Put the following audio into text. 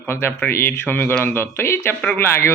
Chapter 8 সমীকরণ তত্ত্ব, এই চ্যাপ্টারগুলো আগেও।